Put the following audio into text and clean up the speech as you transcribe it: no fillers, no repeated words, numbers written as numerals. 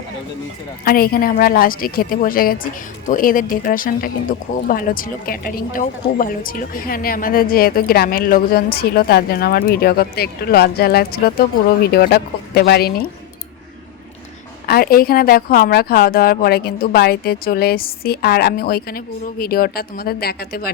আর এখানে আমরা লাস্টে খেতে বসে গেছি। তো এদের ডেকোরেশনটা কিন্তু খুব ভালো ছিল, ক্যাটারিংটাও খুব ভালো ছিল। এখানে আমাদের যেহেতু গ্রামের লোকজন ছিল, তার জন্য আমার ভিডিও করতে একটু লজ্জা লাগছিল, তো পুরো ভিডিওটা করতে পারিনি। আর এইখানে দেখো আমরা খাওয়া দাওয়ার পরে কিন্তু বাড়িতে চলে এসেছি। আর আমি ওইখানে পুরো ভিডিওটা তোমাদের দেখাতে পারি।